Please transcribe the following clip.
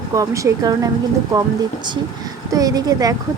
কম, সেই কারণে আমি কিন্তু কম দিচ্ছি। তো এদিকে দেখো।